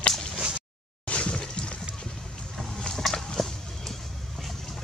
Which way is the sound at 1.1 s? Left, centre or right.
Left.